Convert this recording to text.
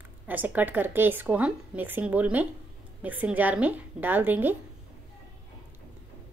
ऐसे कट करके इसको हम मिक्सिंग बोल में, मिक्सिंग जार में डाल देंगे।